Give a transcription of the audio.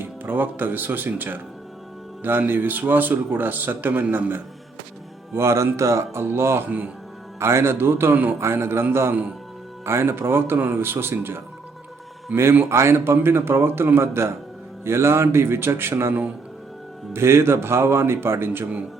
ప్రవక్త విశ్వసించారు. దాన్ని విశ్వాసులు కూడా సత్యమని నమ్మారు. వారంతా అల్లాహ్ను, ఆయన దూతలను, ఆయన గ్రంథాలను, ఆయన ప్రవక్తలను విశ్వసించారు. మేము ఆయన పంపిన ప్రవక్తల మధ్య ఎలాంటి విచక్షణను, భేదభావాన్ని పాటించము.